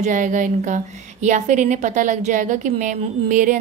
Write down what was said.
जाएगा इनका, या फिर इन्हें पता लग जाएगा कि मैं मेरे।